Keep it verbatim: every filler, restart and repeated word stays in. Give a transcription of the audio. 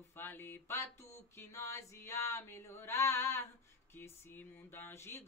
Eu falei pra tu que nós ia melhorar, que esse mundão gigante.